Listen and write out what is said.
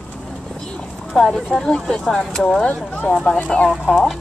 Flight attendants, disarm doors and stand by for all call.